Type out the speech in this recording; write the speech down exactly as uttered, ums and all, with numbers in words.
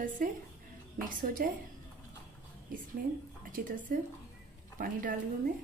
से मिक्स हो जाए। इसमें अच्छी तरह से पानी डाल रही हूँ मैं।